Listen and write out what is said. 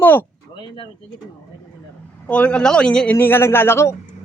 Mo. Okay yung laro, sa jeep mo. Okay na yung laro. O, ang laro, hindi nga naglalaro.